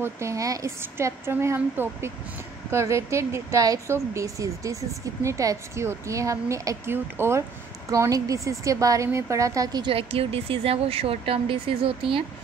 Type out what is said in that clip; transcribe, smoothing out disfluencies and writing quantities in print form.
होते हैं। इस चैप्टर में हम टॉपिक कर रहे थे types of disease. Disease कितने टाइप्स की होती हैं। हमने एक्यूट और क्रॉनिक डिसीज़ के बारे में पढ़ा था कि जो एक्यूट डिसीज़ हैं वो short term disease होती हैं।